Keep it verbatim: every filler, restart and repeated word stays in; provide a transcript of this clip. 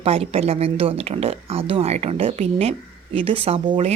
പരിപ്പെല്ലാം വെന്ത് വന്നിട്ടുണ്ട്, അതും ആയിട്ടുണ്ട്. പിന്നെ ഇത് സബോളയും.